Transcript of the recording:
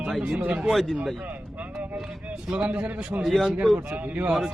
ভাই নেত্রী কয়দিন ভাই? স্লোগান দিছে তো শুনছি, স্বীকার করছে, ভিডিও আছে।